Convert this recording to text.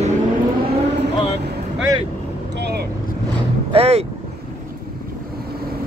All right. Hey, call her. Hey.